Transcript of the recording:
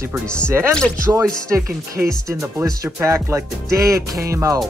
Pretty sick. And the joystick encased in the blister pack like the day it came out.